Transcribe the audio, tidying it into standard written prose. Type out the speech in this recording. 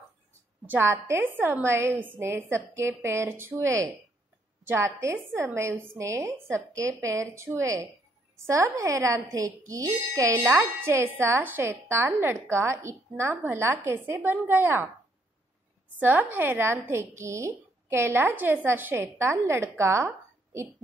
जाते समय उसने सबके पैर छुए। जाते समय उसने सबके पैर छुए। सब हैरान थे कि कैलाश जैसा शैतान लड़का इतना भला कैसे बन गया। सब हैरान थे कि कैलाश जैसा शैतान लड़का इतना।